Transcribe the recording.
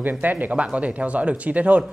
Game test để các bạn có thể theo dõi được chi tiết hơn.